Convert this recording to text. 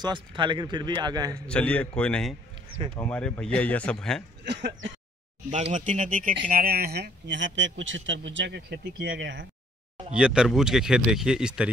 स्वस्थ था लेकिन फिर भी आ गए हैं। चलिए कोई नहीं, हमारे भैया ये सब हैं। बागमती नदी के किनारे आए हैं, यहाँ पे कुछ तरबूजा की खेती किया गया है। ये तरबूज के खेत देखिए इस तरीके।